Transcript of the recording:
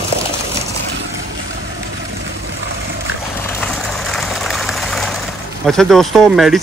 अच्छा दोस्तों, मेडिसिन।